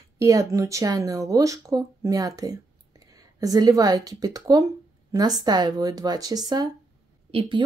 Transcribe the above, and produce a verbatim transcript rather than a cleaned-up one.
и одну чайную ложку мяты. Заливаю кипятком, настаиваю два часа и пью.